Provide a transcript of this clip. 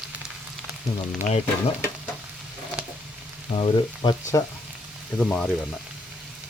ഇത് നന്നായിട്ടൊന്ന് ആ ഒരു പച്ച ഇത് മാറി വരണം.